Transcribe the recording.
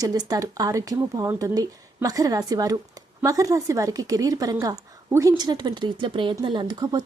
చెల్లిస్తారు. ఆరోగ్యము బాగుంటుంది. మకర రాశి వారు. మకర రాశి వారికి కెరీర్ పరంగా ఊహించినటువంటి రీతిలో ప్రయత్నాలు అందుకోబోతున్నారు.